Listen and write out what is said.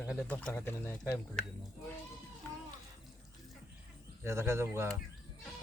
খাইলে 10 টাকা দেনে নাই কায়েম করে দিন। এটা দেখা যাবো গা।